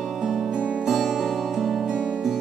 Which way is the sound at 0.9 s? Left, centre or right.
Centre.